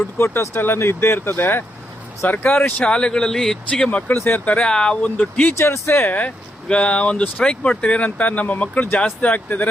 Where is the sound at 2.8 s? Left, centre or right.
Centre.